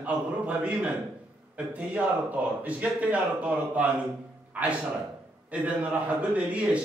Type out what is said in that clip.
اضربها بمن؟ بتيار الطور. إيش قد تيار الطور الثاني؟ 10. إذا راح أقول له ليش؟